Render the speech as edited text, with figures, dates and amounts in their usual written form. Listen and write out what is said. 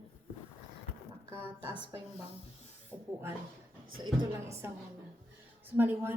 Nakataas pa yung upuan. So, ito lang isa muna. So, maliwanag.